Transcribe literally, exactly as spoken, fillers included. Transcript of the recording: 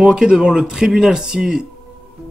Convoqué devant le tribunal.